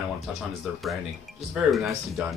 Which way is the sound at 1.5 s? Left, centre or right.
Centre.